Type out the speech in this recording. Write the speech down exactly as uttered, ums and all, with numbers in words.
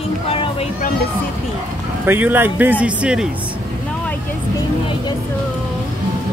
Far away from the city. But you like busy cities. No, I just came here just to.